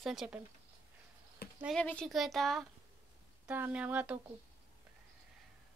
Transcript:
Să începem. Merge bicicleta. Da, mi-am luat-o cu.